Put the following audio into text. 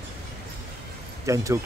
Dental.